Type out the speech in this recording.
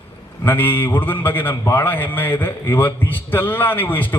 ನಾನು ಈ ಹುಡುಗನ ಬಗ್ಗೆ ನನ್ಗೆ ಬಹಳ ಹೆಮ್ಮೆ ಇದೆ. ಇವತ್ತು ಇಷ್ಟೆಲ್ಲ ನೀವು ಇಷ್ಟು.